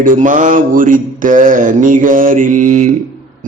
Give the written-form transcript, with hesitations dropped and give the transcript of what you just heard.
மா உரித்த நிகரில்.